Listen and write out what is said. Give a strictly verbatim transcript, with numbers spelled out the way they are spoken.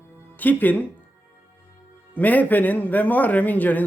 TİP'in, M H P'nin ve Muharrem İnce'nin